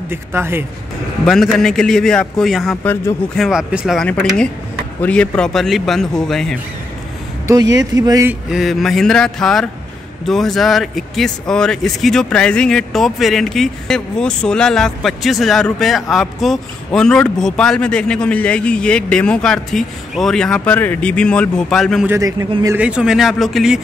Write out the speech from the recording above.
दिखता है। बंद करने के लिए भी आपको यहाँ पर जो हुक हैं वापस लगाने पड़ेंगे और ये प्रॉपरली बंद हो गए हैं। तो ये थी भाई महिंद्रा थार 2021 और इसकी जो प्राइसिंग है टॉप वेरिएंट की वो 16,25,000 रुपये आपको ऑन रोड भोपाल में देखने को मिल जाएगी। ये एक डेमो कार थी और यहाँ पर डीबी मॉल भोपाल में मुझे देखने को मिल गई। सो मैंने आप लोग के लिए।